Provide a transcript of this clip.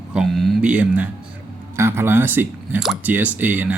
ของ BM นะ R 1,150นะครับ GSA นะ